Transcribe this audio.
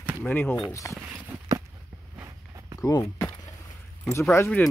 Many holes. Cool. I'm surprised we didn't